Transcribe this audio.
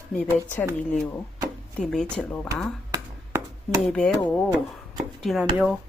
မြေပဲချက်နည်းလေးကိုတင်ပေးချင်လို့ပါ။မြေပဲကိုဒီလိုမျိုး။